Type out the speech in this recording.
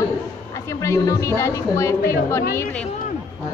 Siempre hay una unidad dispuesta y disponible.